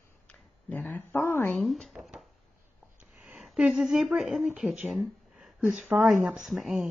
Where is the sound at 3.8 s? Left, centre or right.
Centre.